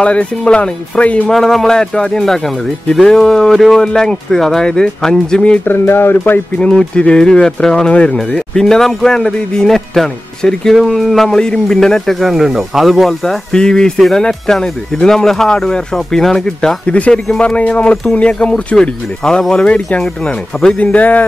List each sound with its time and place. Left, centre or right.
0.0 s speech: left
1.3 s speech: centre
5.7 s speech: left
6.7 s speech: centre
7.9 s speech: left
8.5 s speech: centre
13.2 s speech: centre
16.8 s speech: left
20.2 s speech: left